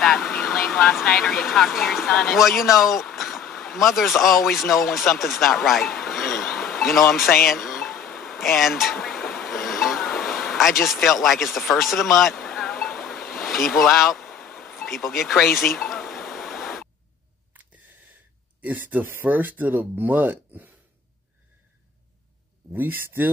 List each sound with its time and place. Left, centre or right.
0.0 s vehicle: centre
1.0 s speech: centre
3.2 s a sound: centre
3.5 s speech: centre
7.4 s a sound: centre
10.1 s vehicle: centre
14.8 s a sound: centre
18.6 s speech: right
22.7 s speech: right